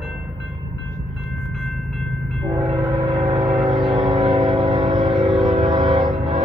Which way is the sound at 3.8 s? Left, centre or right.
Centre.